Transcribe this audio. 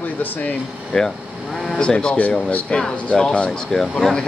The same. Yeah. Same scale and everything. Diatonic scale. But only.